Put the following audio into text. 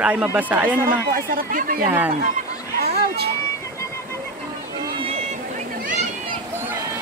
Ay mabasa. Ayan yung mga Ay, sarap dito yan. Yan. Ouch!